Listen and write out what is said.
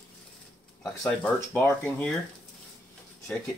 Like I say, birch bark in here. Check it.